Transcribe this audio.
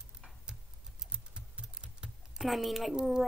And I mean like